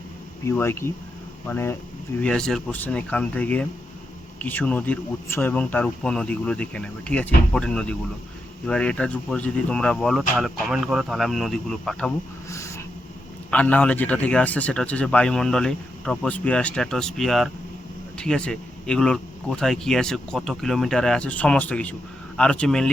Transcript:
PYQ মানে previous year question, এখান থেকে কিছু নদীর উৎস এবং তার উপনদীগুলো দেখে নেবে, ঠিক আছে, ইম্পর্টেন্ট নদীগুলো। এবার এটার উপর যদি তোমরা বলো তাহলে কমেন্ট করো, তাহলে আমি নদীগুলো পাঠাবো। আর না হলে যেটা থেকে আসছে সেটা হচ্ছে যে বায়ুমণ্ডলে ট্রপোস্ফিয়ার, স্ট্র্যাটোস্ফিয়ার, ঠিক আছে, এগুলোর কোথায় কী আছে, কত কিলোমিটারে আছে, সমস্ত কিছু। আর হচ্ছে মেনলি।